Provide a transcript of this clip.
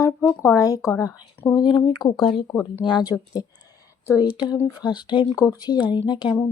তারপর কড়াইয়ে করা হয়। কোনোদিন আমি কুকারে করিনি আজ অব্দি। তো এটা আমি ফার্স্ট টাইম করছি, জানি না কেমন।